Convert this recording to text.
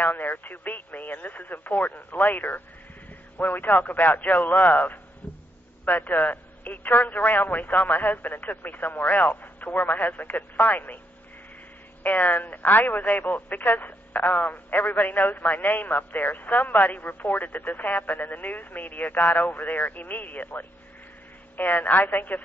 Down there to beat me, and this is important later when we talk about Joe Love. But he turns around when he saw my husband and took me somewhere else to where my husband couldn't find me. And I was able, because everybody knows my name up there, somebody reported that this happened, and the news media got over there immediately. And I think if